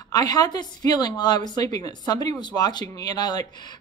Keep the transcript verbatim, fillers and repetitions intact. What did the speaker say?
I had this feeling while I was sleeping that somebody was watching me, and I like